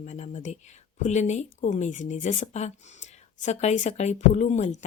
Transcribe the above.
मनामध्ये. फुलणे, कोमेजणे. जसं पहा, सकाळी सकाळी फुल उमलतात.